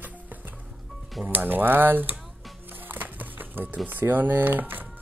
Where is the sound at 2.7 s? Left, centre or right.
Right.